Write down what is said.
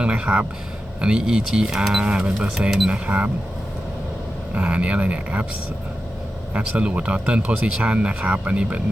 นะครับ อันนี้ EGR เป็นเปอร์เซ็นต์นะครับ อันนี้อะไรเนี่ย Absolute Throttle Position นะครับ อันนี้เป็น